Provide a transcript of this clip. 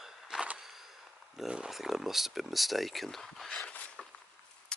No, I think I must have been mistaken.